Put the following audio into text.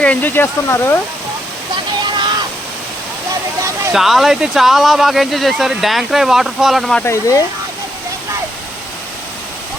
Enjoy చేస్తున్నారు. చాలా అయితే చాలా బాగా ఎంజాయ్ చేశారు. డాంక్రై వాటర్ ఫాల్ అనమాట ఇది.